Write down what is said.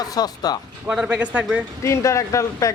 সস্তা। কটার প্যাকেজ থাকবে? তিনটার একটা।